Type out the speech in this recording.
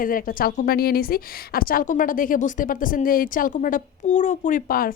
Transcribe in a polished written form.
একটা চাল কুমড়া নিয়ে নিছি। আর চাল কুমড়াটা দেখে বুঝতে পারতেছেন যে এই চাল কুমড়াটা পুরোপুরি।